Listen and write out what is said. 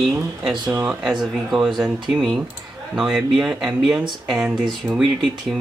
As we go and theming, now ambience and this humidity theme.